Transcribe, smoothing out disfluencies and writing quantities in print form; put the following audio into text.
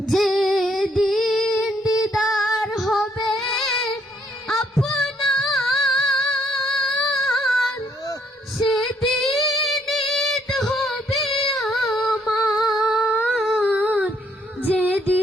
যেদিন দিদার হবে আপনার, সেদিন ঈদ হবে আমার। যেদিন।